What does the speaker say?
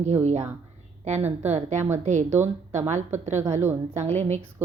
घेऊया. त्यानंतर त्यामध्ये 2 तमालपत्र घालून चांगले मिक्स.